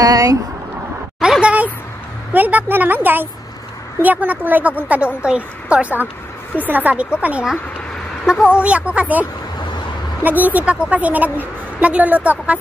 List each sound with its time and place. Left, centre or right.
0.0 s speech: right
1.4 s a sound: right
2.3 s a woman's voice: right
8.5 s a woman's voice: centre